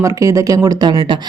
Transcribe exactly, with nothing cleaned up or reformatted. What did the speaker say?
Work എഴുതൊക്കെ ഞാൻ കൊടുത്താണ് കേട്ടോ.